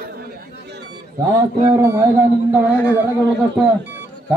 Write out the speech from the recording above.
ಶಾಸ್ತ್ರಿ ಅವರು ಮೈದಾನದಿಂದ ಹೊರಗೆ ಉಳಿದಷ್ಟು.